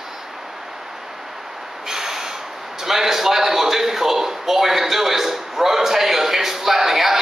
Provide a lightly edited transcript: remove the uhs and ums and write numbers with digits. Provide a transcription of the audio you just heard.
To make it slightly more difficult, what we can do is rotate your hips, flattening out.